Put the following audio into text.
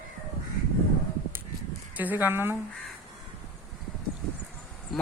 వచ్చేసి కన్నాను.